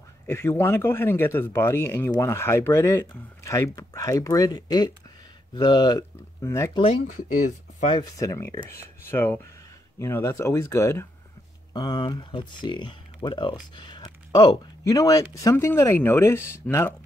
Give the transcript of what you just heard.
If you want to go ahead and get this body and you want to hybrid it, the neck length is 5 centimeters. So, you know, that's always good. Let's see. What else? Oh, you know what? Something that I noticed, not